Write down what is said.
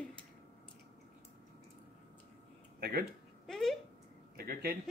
That good? Mm-hmm. That good, Caden?